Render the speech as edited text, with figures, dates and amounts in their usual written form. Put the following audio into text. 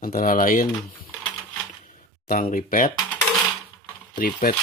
Antara lain tang ripet, tripet.